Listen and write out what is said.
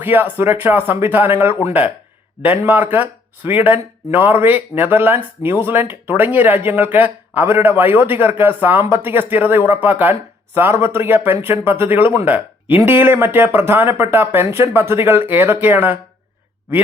സുരക്ഷാ സംവിധാനങ്ങൾ ഉണ്ട്. Denmark, Sweden, Norway, Netherlands, New Zealand തുടങ്ങിയ രാജ്യങ്ങൾക്ക് അവരുടെ വയോധികർക്ക് സാമ്പത്തിക സ്ഥിരത ഉറപ്പാക്കാൻ സാർവത്രിക പെൻഷൻ പദ്ധതികളുമുണ്ട്. ഇന്ത്യയിലെ മറ്റ് പ്രധാനപ്പെട്ട പെൻഷൻ പദ്ധതികൾ ഏതൊക്കെയാണ്?